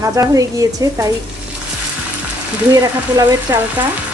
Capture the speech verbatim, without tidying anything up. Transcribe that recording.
ভাজা হয়ে গিয়েছে, তাই ধুয়ে রাখা পোলাওয়ের চালটা।